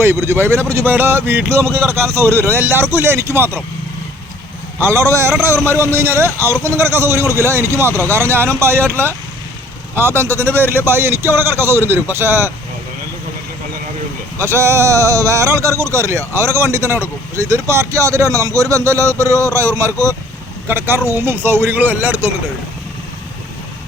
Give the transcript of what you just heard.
ബ്രിജുബായ് പിന്നെ ബ്രിജുബായിയുടെ വീട്ടിൽ നമുക്ക് കിടക്കാൻ സൗകര്യം തരും. അത് എല്ലാവർക്കും ഇല്ല, എനിക്ക് മാത്രം. ആളുടെ അവിടെ വേറെ ഡ്രൈവർമാർ വന്നു കഴിഞ്ഞാൽ അവർക്കൊന്നും കിടക്കാൻ സൗകര്യം കൊടുക്കില്ല, എനിക്ക് മാത്രം. കാരണം ഞാനും ബായിയായിട്ടുള്ള ആ ബന്ധത്തിന്റെ പേരിൽ ബായി എനിക്ക് അവിടെ കിടക്കാൻ സൗകര്യം തരും. പക്ഷേ വേറെ ആൾക്കാർക്ക് കൊടുക്കാറില്ല, അവരൊക്കെ വണ്ടി തന്നെ കിടക്കും. പക്ഷേ ഇതൊരു പാർട്ടി ആദരവാണ്. നമുക്കൊരു ബന്ധമില്ലാത്ത ഒരു ഡ്രൈവർമാർക്ക് കിടക്കാൻ റൂമും സൗകര്യങ്ങളും എല്ലാം എടുത്തു തന്നിട്ടുണ്ട്.